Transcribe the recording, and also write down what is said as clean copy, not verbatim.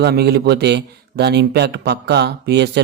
మిగిలిపోతే దాని ఇంపాక్ట్ పక్కా PSL.